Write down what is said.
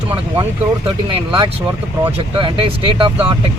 మనకు 1 crore 39 lakhs worth project, అంటే state of the art.